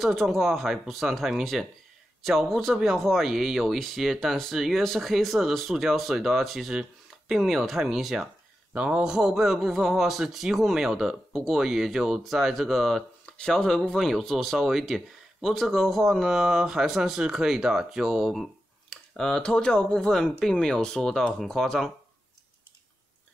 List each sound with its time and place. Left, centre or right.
0.0 s speech: centre
8.7 s speech: centre
18.9 s speech: centre